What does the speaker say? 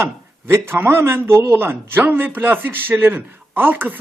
Ve tamamen dolu olan cam ve plastik şişelerin alt kısmı.